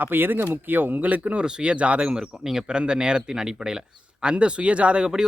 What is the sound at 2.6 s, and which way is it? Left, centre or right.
Speech, right.